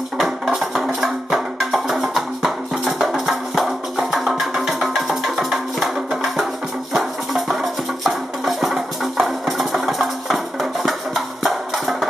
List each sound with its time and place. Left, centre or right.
0.2 s music: centre
6.9 s music: centre